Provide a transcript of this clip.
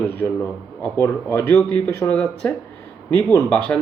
জন্য। অপর অডিও ক্লিপে শোনা যাচ্ছে, নিপুণ বাসার।